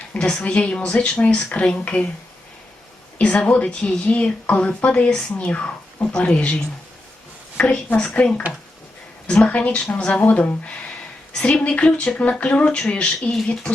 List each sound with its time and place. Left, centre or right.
0.1 s speech: left
3.2 s speech: left